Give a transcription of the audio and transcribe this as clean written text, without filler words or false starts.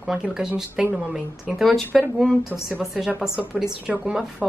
Com aquilo que a gente tem no momento. Então eu te pergunto se você já passou por isso de alguma forma.